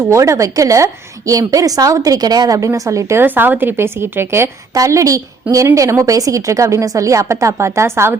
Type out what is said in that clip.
ஓட வைக்கல, என் பேர் சாவித்திரி கிடையாது அப்படின்னு சொல்லிட்டு சாவித்திரி பேசிக்கிட்டு இருக்கு. தள்ளுடி, இங்க என்னமோ பேசிக்கிட்டு இருக்கு அப்படின்னு சொல்லி அப்பத்தா பார்த்தா.